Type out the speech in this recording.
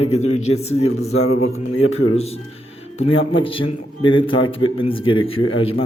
Herkese ücretsiz yıldızname bakımını yapıyoruz. Bunu yapmak için beni takip etmeniz gerekiyor. Ercüment.